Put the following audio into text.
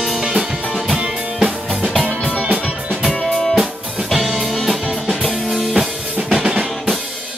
(no speech)